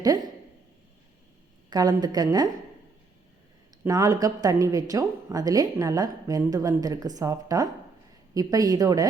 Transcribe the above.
கலந்துக்கங்க. 4 cup தண்ணி வச்சோம், அதிலே நல்லா வெந்து வந்திருக்கு சாஃப்டாக. இப்போ இதோட